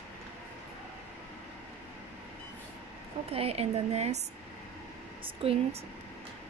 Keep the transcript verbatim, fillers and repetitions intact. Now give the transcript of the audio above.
Okay, and the next screen.